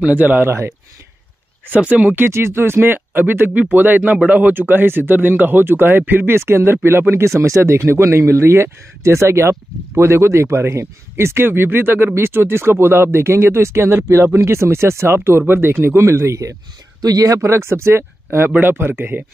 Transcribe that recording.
नज़र आ रहा है। सबसे मुख्य चीज़ तो इसमें अभी तक भी पौधा इतना बड़ा हो चुका है, 70 दिन का हो चुका है, फिर भी इसके अंदर पीलापन की समस्या देखने को नहीं मिल रही है, जैसा कि आप पौधे को देख पा रहे हैं। इसके विपरीत अगर 2034 का पौधा आप देखेंगे तो इसके अंदर पीलापन की समस्या साफ तौर पर देखने को मिल रही है। तो यह फ़र्क सबसे बड़ा फ़र्क है।